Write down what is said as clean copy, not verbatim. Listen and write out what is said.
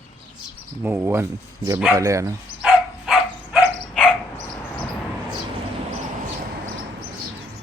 หมูอ้วนเรียบร้อยแล้วนะ